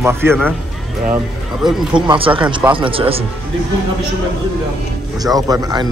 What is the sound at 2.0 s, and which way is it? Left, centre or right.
Speech, centre.